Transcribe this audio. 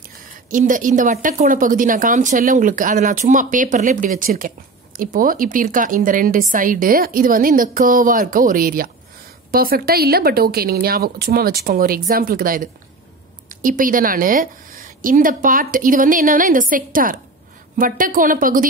இந்த வட்டக்கோண பகுதி நான் காமிச்சேன்ல உங்களுக்கு, அதை நான் சும்மா பேப்பர்ல இப்படி வச்சிருக்கேன். இப்போ இப்படி இருக்கா இந்த ரெண்டு சைடு, இது வந்து இந்த கர்வா இருக்க ஒரு ஏரியா. பர்ஃபெக்டா இல்ல, பட் ஓகே, நீங்க ஞாபகம் சும்மா வச்சுக்கோங்க, ஒரு எக்ஸாம்பிளுக்கு தான் இது. இப்போ இதை நான் இந்த பார்ட், இது வந்து என்னன்னா இந்த செக்டார் வட்டக்கோண பகுதி.